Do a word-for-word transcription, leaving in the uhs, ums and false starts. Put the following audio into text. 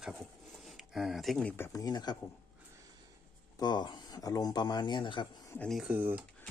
ครับผม อ่าเทคนิคแบบนี้นะครับผม ก็อารมณ์ประมาณนี้นะครับ อันนี้คือ